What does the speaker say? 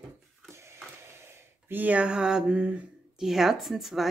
Wir haben die Herzensweisheit.